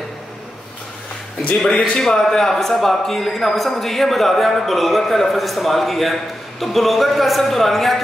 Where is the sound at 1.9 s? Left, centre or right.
Centre.